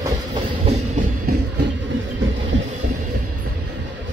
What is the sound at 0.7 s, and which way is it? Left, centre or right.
Train, right.